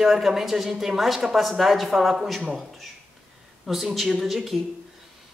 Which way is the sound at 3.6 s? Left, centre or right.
Centre.